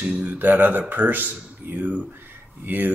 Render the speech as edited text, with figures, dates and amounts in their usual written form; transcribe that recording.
To that other person. You